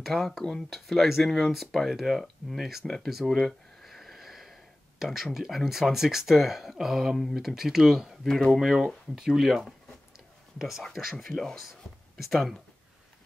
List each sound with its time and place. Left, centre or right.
0.0 s speech: centre
3.3 s a sound: centre
3.9 s a sound: centre
5.7 s speech: centre
8.3 s speech: centre
8.5 s speech: centre
11.2 s speech: centre